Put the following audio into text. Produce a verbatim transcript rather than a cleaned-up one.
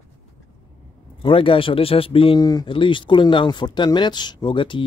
Alright guys, so this has been at least cooling down for ten minutes. We'll get the